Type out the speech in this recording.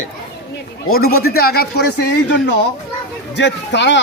অনুভূতিতে আঘাত করেছে এই জন্য যে তারা।